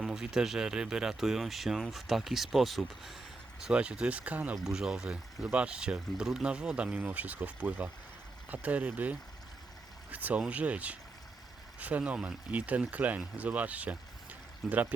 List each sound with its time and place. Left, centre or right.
0.0 s speech: centre
3.6 s speech: centre
4.5 s speech: centre